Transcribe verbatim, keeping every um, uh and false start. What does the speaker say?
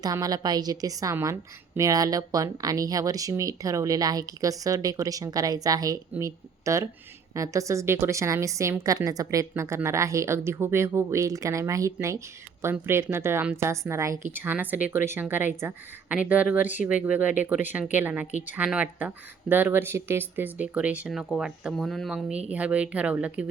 आम्हाला पाहिजे ते सामान मिळालं पण. आणि ह्या वर्षी मी ठरवलेलं आहे की कसं डेकोरेशन करायचं आहे, मी तर तसंच डेकोरेशन आम्ही सेम करण्याचा प्रयत्न करणार आहे. अगदी हुबेहूब येईल का नाही माहीत नाही, पण प्रयत्न तर आमचा असणार आहे की छान असं डेकोरेशन करायचं. आणि दरवर्षी वेगवेगळं डेकोरेशन केलं ना की छान वाटतं. दरवर्षी तेच तेच डेकोरेशन नको वाटतं, म्हणून मग मी ह्यावेळी ठरवलं की.